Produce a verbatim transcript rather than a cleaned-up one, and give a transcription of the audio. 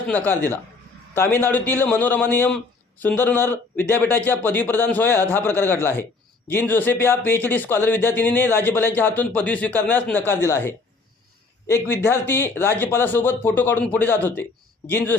नकार दिला. तामिळनाडूतील मनोरमनियम सुंदरनर विद्यापीठाच्या पदवी प्रदान सोहळ्यात हा प्रकार घडला आहे. जीन जोसेफ या pH D scholar विद्यार्थिनीने राज्यपालांच्या हातून पदवी स्वीकारण्यास नकार दिला आहे. एक विद्यार्थी राज्यपालासोबत फोटो काढून पुढे जात होते. जीन.